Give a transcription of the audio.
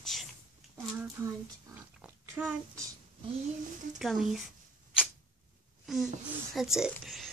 Sour Punch, Crunch, and gummies. That's it.